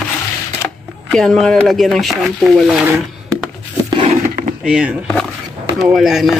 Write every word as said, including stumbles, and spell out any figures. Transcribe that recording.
Yan, mga lalagyan ng shampoo, wala na. Ayan. Wala na.